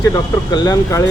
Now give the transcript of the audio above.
Doctor Kalyan Kale.